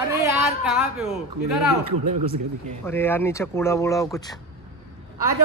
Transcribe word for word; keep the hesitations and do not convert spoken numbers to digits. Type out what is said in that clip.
अरे यार कहाँ पे हो, इधर आओ। कूड़े में घुस के दिखे। अरे यार नीचे कूड़ा वूड़ा कुछ।